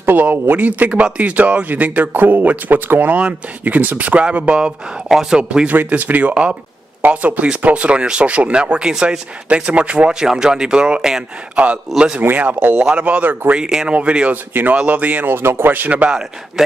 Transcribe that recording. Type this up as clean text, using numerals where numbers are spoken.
Below, what do you think about these dogs? Do you think they're cool? What's going on? You can subscribe above. Also, please rate this video up. Also, please post it on your social networking sites. Thanks so much for watching. I'm John DiValerio, and listen, we have a lot of other great animal videos. You know I love the animals, no question about it.